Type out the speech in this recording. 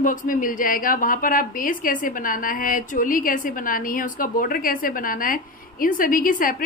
Box में मिल जाएगा। वहां पर आप बेस कैसे बनाना है, चोली कैसे बनानी है, उसका बॉर्डर कैसे बनाना है, इन सभी की सेपरेट।